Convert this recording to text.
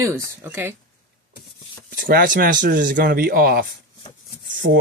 News, okay? Scratchmasters is going to be off for